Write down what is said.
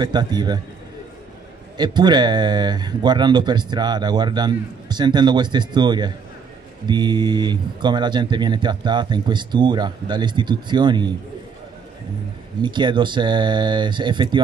Aspettative. Eppure, guardando per strada, sentendo queste storie di come la gente viene trattata in questura, dalle istituzioni, mi chiedo se effettivamente.